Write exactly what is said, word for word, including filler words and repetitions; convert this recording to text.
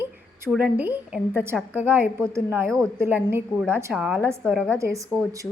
చూడండి ఎంత చక్కగా అయిపోతున్నాయో ఒత్తులన్నీ కూడా, చాలా త్వరగా చేసుకోవచ్చు.